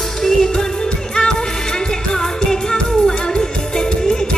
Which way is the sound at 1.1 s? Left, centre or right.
Left.